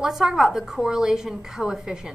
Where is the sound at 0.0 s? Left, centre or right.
Centre.